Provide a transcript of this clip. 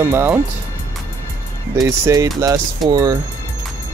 Mount. They say it lasts for